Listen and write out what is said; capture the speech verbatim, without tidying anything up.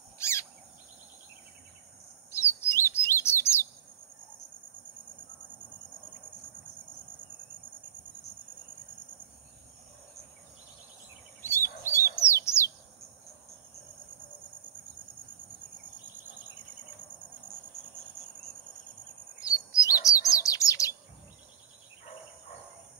(no speech)